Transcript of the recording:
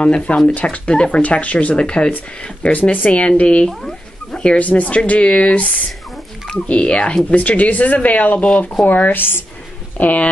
On the film, the different textures of the coats. There's Miss Andy. Here's Mr. Deuce. Yeah, Mr. Deuce is available, of course. And